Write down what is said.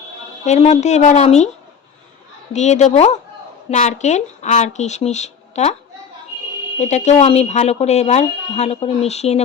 এর মধ্যে এবার আমি দিয়ে দেব নারকেল আর কিশমিশটা। এটাকেও আমি ভালো করে এবার ভালো করে মিশিয়ে নেব।